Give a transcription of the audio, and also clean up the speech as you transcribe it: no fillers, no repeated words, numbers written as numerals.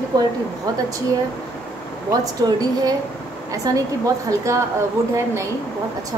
Quality बहुत अच्छी है, बहुत स्टर्डी है, ऐसा नहीं कि बहुत हल्का वुड है, नहीं, बहुत अच्छा।